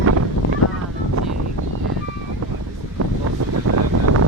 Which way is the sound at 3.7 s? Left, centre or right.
Right.